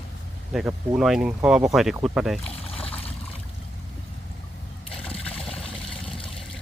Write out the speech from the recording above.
ได้กับปูหน่อยหนึงเพราะว่าบ่ค่อยได้ขุดปานใด